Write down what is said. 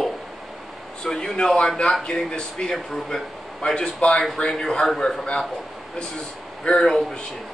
So you know I'm not getting this speed improvement by just buying brand new hardware from Apple. This is a very old machine.